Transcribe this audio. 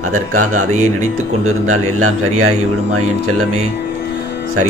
அதற்காக அதையே நினைத்து கொண்டிருந்தால் எல்லாம் சரியாகி விடுமா என் செல்லமே? சரி.